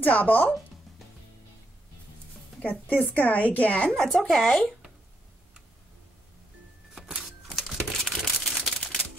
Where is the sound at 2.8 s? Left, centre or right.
Left.